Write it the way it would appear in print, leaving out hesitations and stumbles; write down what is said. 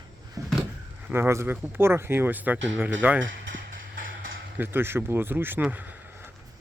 На газових упорах, і ось так він виглядає. Для того, щоб було зручно.